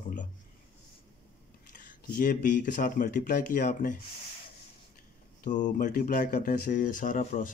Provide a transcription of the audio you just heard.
तो ये बी के साथ मल्टीप्लाई किया आपने, तो मल्टीप्लाई करने से ये सारा प्रोसेस।